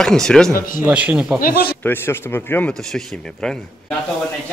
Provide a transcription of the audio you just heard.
Пахнет, серьезно? Вообще не пахнет. То есть все, что мы пьем, это все химия, правильно?